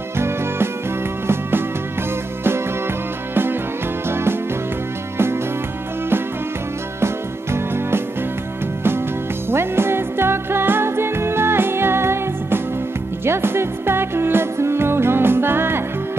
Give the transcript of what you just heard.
When there's dark clouds in my eyes, he just sits back and lets them roll on by.